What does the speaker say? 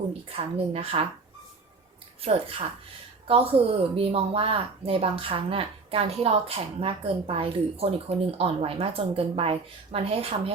คุณอีกครั้งหนึ่งนะคะ Flirt ค่ะ ก็คือบีมองว่าในบางครั้งน่ะการที่เราแข็งมากเกินไป หรือคนอีกคนหนึ่งอ่อนไหวมากจนเกินไป มันให้ทำให้